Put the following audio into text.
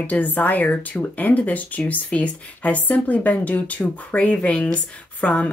Desire to end this juice feast has simply been due to cravings from